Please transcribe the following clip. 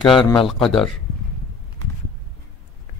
كارما القدر.